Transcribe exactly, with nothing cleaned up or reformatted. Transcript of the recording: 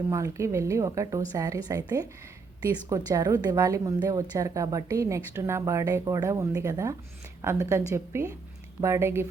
మాల్కి వెళ్ళి ఒక టూ శారీస్ అయితే తీసుకొచ్చారు. దివాళీ ముందే వచ్చారు కాబట్టి నెక్స్ట్ నా బర్త్డే కూడా ఉంది కదా, అందుకని చెప్పి బర్త్డే గిఫ్ట్.